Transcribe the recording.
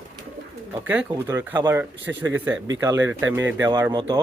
ওকে, কবুতরের খাবার শেষ হয়ে গেছে বিকালের টাইমে দেওয়ার মতো।